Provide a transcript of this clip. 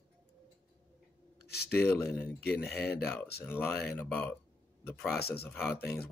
Stealing and getting handouts and lying about the process of how things